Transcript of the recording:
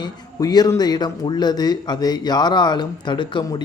உயர்ந்த இடம் உள்ளது. அதை யாராலும் தடுக்க முடியாது.